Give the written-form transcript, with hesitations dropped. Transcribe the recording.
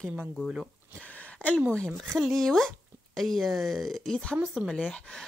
كيما نقولوا. المهم خليوه يتحمص مليح.